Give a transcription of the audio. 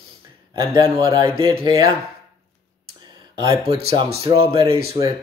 And then what I did here, I put some strawberries with